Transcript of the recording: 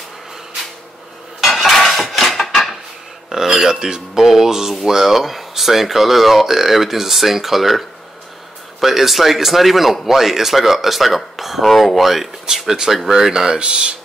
And then we got these bowls as well, same color. Everything's the same color, but it's like, it's not even a white. It's like a pearl white. It's like very nice.